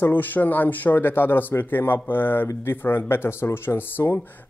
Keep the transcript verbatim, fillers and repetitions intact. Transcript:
Solution. I'm sure that others will come up uh, with different better solutions soon.